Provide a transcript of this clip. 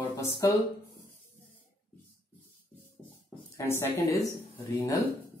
Corpuscle and second is renal.